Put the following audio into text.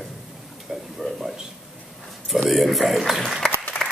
Thank you very much for the invite.